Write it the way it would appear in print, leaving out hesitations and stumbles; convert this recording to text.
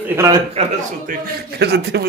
Играю хорошо, ты, каже, ты.